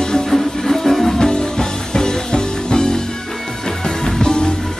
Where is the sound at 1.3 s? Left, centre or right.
Left.